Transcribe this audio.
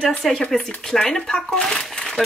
Das ja, ich habe jetzt die kleine Packung, weil